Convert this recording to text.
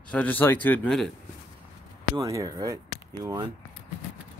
So I just like to admit it. You want to hear it, right? You won.